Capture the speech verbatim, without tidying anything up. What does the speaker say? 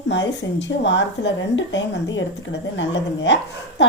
மாதிரி செஞ்சு வாரத்தில் ரெண்டு டைம் வந்து எடுத்துக்கிறது நல்லதுங்க.